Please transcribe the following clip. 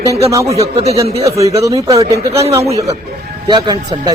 Tanker मागू शकता, ते जनतेच्या सोयीकरता तुम्ही प्रायव्हेट टँकर का नाही मागू शकत? त्या संडास.